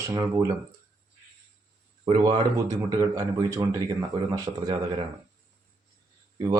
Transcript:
മൂലം ഒരുപാട് ബുദ്ധിമുട്ടുകൾ അനുഭവിച്ചുകൊണ്ടിരിക്കുന്ന ഒരു നക്ഷത്ര ജാതകരാണ്.